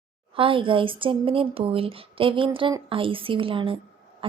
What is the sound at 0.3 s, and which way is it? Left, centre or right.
A woman's voice, right.